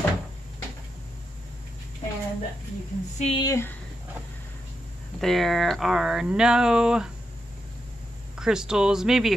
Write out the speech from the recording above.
And you can see there are no crystals, maybe a